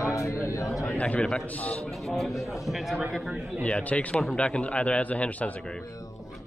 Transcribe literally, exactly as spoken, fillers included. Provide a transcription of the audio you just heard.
Activate effects. It's a Rikka card? Yeah, takes one from deck and either adds a hand or sends to grave.